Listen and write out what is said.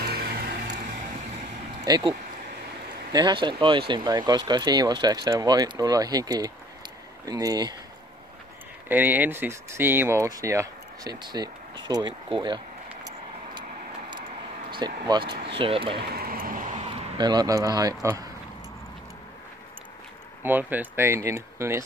Ei ku tehdään sen toisinpäin, koska siivouksen voi tulla hiki. Niin. Eli ensin siivous ja sit suihku ja sit vasta syömään. Pelataan vähän aikaa. Wolfensteinin.